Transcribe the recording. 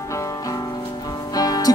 To